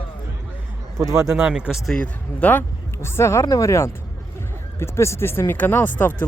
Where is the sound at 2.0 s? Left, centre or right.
Left.